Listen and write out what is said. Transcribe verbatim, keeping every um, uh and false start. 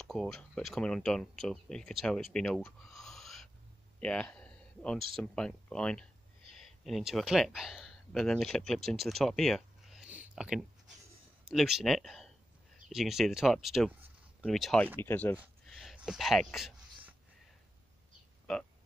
Cord, but it's coming undone, so you can tell it's been old. Yeah, onto some bank line and into a clip, but then the clip clips into the top here. I can loosen it. As you can see, the top's still gonna be tight because of the pegs, but